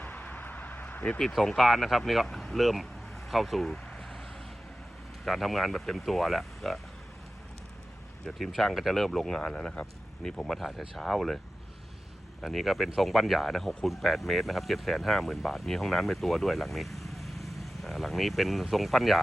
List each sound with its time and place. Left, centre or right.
0.0 s vehicle: left
1.2 s speech: centre
3.2 s a sound: centre
5.2 s speech: centre
8.3 s speech: centre
12.4 s speech: centre